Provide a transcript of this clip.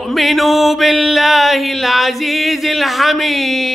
يؤمنوا بالله العزيز الحميد.